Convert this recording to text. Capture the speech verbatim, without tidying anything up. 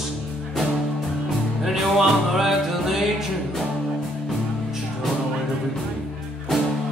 And you wanna act an angel, but you don't know where to begin.